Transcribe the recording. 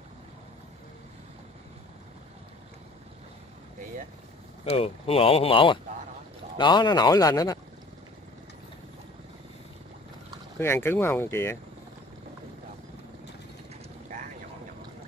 Ừ, không ổn, không ổn à. Đó, nó nổi lên đó đó. Thức ăn cứng không kìa. Cá nhỏ nhỏ.